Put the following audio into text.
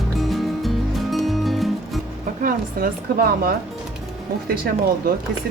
Bakar mısınız, kıvamı muhteşem oldu. Kesin.